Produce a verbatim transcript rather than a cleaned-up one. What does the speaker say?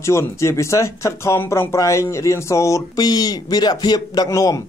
ជន ជាពិសេសខិតខំប្រឹងប្រែងរៀនសូត្រពីវីរភាពដឹកនាំ។